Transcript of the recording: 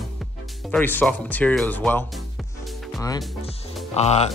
Very soft material as well. All right.